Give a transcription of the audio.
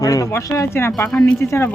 ঘরে তো বসা যাচ্ছে না, পাখার নিচে ছাড়া।